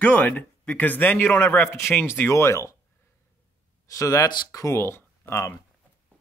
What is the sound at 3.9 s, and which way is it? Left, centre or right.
Speech, left.